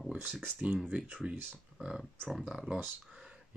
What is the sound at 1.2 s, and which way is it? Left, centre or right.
Speech, centre.